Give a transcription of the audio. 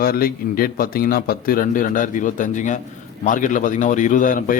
Garlic இன் date பார்த்தீங்கன்னா 10/2/2025ங்க. மார்க்கெட்டில் பார்த்தீங்கன்னா ஒரு 20,000 பை.